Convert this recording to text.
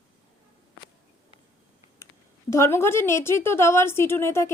ধর্মঘটের নেতৃত্ব দেওয়ার সিটু নেতাকে।